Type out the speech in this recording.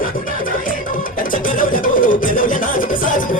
त्यांच्या करवल्या बोलो करवल्या नाजूक साजूक.